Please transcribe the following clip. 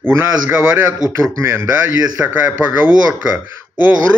У нас говорят, у туркмен, да, есть такая поговорка: Ogry.